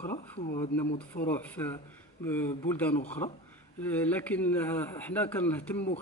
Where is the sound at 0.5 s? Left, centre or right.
Centre.